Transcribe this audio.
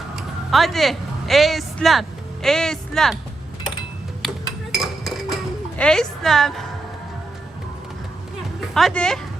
Hadi Eslem. Eslem. Eslem. Hadi.